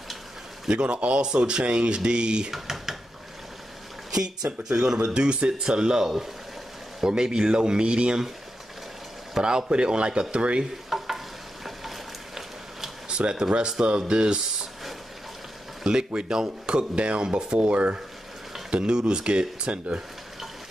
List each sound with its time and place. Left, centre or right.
0.7 s speech: right
2.5 s speech: centre
4.1 s speech: centre
9.4 s speech: right
10.9 s stir: centre
13.1 s speech: right
15.8 s a sound: centre
16.1 s speech: centre